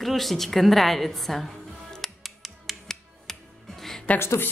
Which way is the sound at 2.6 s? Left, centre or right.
Centre.